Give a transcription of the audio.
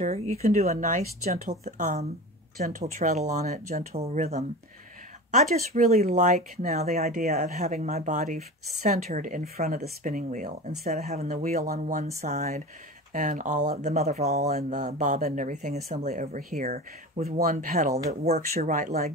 You can do a nice gentle treadle on it, gentle rhythm. I just really like now the idea of having my body centered in front of the spinning wheel instead of having the wheel on one side and all of the mother ball and the bobbin and everything assembly over here with one pedal that works your right leg.